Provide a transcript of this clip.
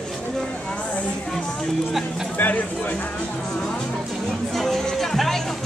Bad influence.